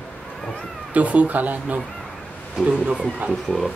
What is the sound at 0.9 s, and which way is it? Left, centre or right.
Speech, right.